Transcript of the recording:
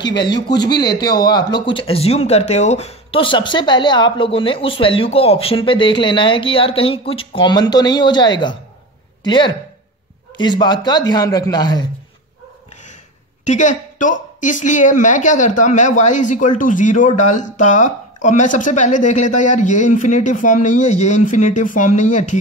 की वैल्यू कुछ भी लेते हो आप लोग, कुछ एज्यूम करते हो, तो सबसे पहले आप लोगों ने उस वैल्यू को ऑप्शन पे देख लेना है कि यार कहीं कुछ कॉमन तो नहीं हो जाएगा। क्लियर, इस बात का ध्यान रखना है, ठीक है। तो इसलिए मैं क्या करता, मैं y is equal to 0 डालता और मैं सबसे पहले देख लेता यार ये इन्फिनेटिव फॉर्म नहीं है, ये इन्फिनेटिव फॉर्म नहीं है, ठीक।